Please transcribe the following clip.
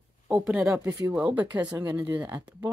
Open it up, if you will, because I'm going to do that at the